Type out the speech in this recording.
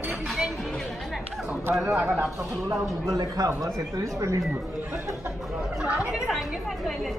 ସକାଳେ ଆଗ ଦାନ୍ତ ଖୋଲିଗଲା ଆଉ ଗୁଗଲ ଲେଖା ହବ, ସେଥିରେ ସ୍ପେଲିଂ ଭୁଲ। ସାଙ୍ଗେ ସାଙ୍ଗେ କହିଲେ।